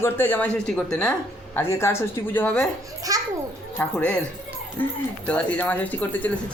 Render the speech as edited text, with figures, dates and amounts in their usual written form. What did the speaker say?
করতে জামাই ষষ্ঠী করতে না? আজকে কার ষষ্ঠী পুজো হবে? ঠাকুরের। তো আজকে জামাই ষষ্ঠী করতে চলে এসেছি।